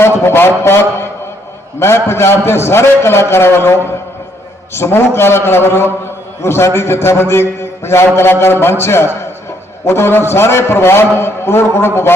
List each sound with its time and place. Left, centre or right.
0.0 s a man's voice: left